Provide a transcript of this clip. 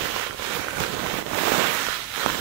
(no speech)